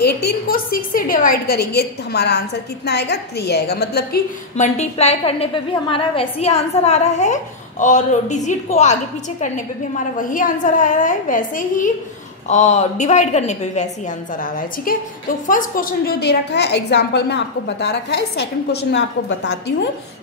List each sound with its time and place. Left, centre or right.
0.0 s a woman's voice: left
4.6 s a woman's voice: left
9.9 s a woman's voice: left